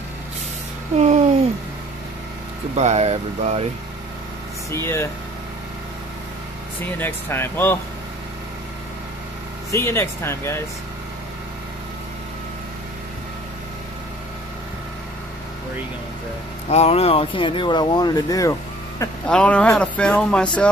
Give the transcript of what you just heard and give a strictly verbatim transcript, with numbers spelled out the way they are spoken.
Goodbye, everybody. See ya. See you next time. Well, see you next time, guys. Where are you going, Zach? I don't know. I can't do what I wanted to do. I don't know how to film myself.